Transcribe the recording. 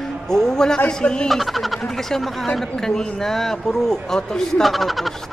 Oo, wala kasi. Hindi kasi ako makahanap kanina. Puro out of stock, out of stock.